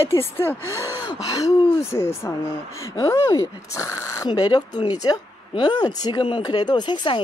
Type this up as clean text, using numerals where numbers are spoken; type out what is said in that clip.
아메티스트. 아유 세상에. 참 매력둥이죠. 지금은 그래도 색상이.